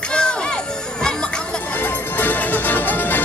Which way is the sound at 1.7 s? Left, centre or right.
Left.